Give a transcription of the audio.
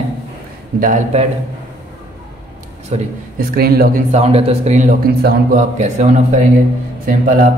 Dial pad, sorry, screen locking sound है, तो screen locking sound को आप कैसे ऑन ऑफ करेंगे? सिंपल आप।